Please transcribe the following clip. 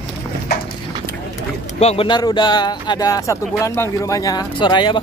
Bang, benar udah ada 1 bulan Bang di rumahnya Soraya Bang.